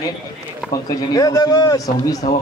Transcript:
पंकज यांनी 9 चेंडूमध्ये 26 धावा.